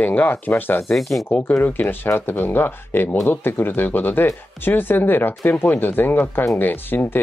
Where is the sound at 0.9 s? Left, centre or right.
Centre.